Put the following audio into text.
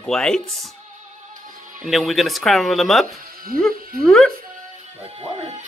Whites. And then we're going to scramble them up. Like water.